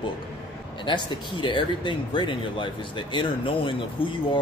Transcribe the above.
Book. And that's the key to everything great in your life, is the inner knowing of who you are.